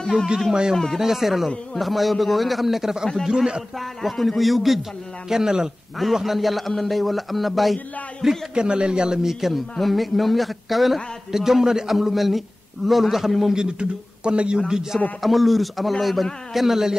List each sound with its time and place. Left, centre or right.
0.5 s a man's voice: centre
0.9 s a man's voice: centre
3.7 s speech: centre
5.3 s a man's voice: centre
6.2 s speech: centre
8.5 s a man's voice: right
9.2 s a man's voice: centre
13.5 s a man's voice: centre
15.2 s a man's voice: centre